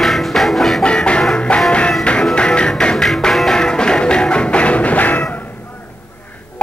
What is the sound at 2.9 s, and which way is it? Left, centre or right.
Music, centre.